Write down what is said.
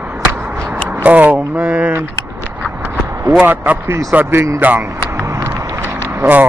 Oh man, what a piece of ding dong. Oh.